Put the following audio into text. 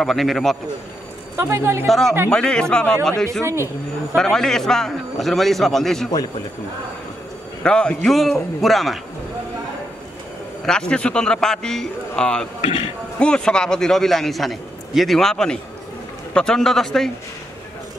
भन्ने मेरो मत हो। तर मैले यसमा म भन्दैछु, तर मैले यसमा हजुर मैले यसमा भन्दैछु र यो कुरामा राष्ट्रिय स्वतन्त्र पार्टी को सभापति रवि लामिछाने यदि उहाँ पनि प्रचण्ड जस्तै।